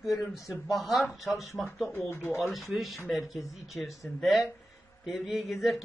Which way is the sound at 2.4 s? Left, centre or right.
Centre.